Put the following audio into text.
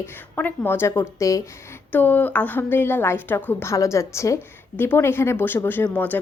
অনেক মজা করতে। তো আলহামদুলিল্লাহ লাইফটা খুব ভালো যাচ্ছে। দীপন এখানে বসে বসে মজা।